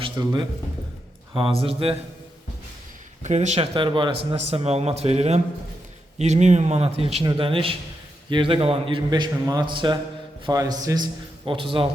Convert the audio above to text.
Quraşdırılıb, hazırdır. Kredit şərtləri barəsində sizə məlumat verirəm. 20 min manat ilkin ödəniş, yerdə qalan 25 min manat isə faizsiz 36.